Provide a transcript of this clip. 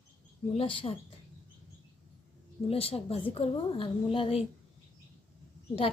মূলার শাক ভাজি করব। আর মূলার এই।